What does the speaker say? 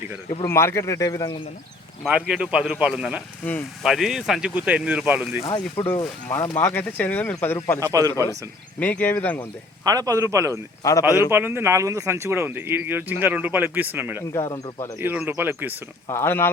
ఇప్పుడు market rate ఏ విధంగా ఉందన్న? మార్కెట్ 10 రూపాయలు ఉందన్న. 10 సంచి గుత్త 8 రూపాయలు ఉంది. ఇప్పుడు మాకైతే చేను మీద మీరు 10 రూపాయలు 10 రూపాయలు ఇస్తుంది. మీకు ఏ విధంగా ఉంది? ఆడ 10 రూపాయలు ఉంది. ఆడ 10 రూపాయలు ఉంది, 400 సంచి కూడా ఉంది. ఈ వచ్చి ఇంకా 2 రూపాయలు ఎక్కువ ఇస్తున్నాం మేడం. ఇంకా 2 రూపాయలు. ఈ 2 రూపాయలు ఎక్కువ ఇస్తున్నాం. ఆడ.